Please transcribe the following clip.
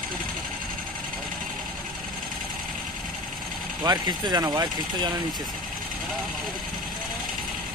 Wire खींचते जाना, wire खींचते जाना नीचे से।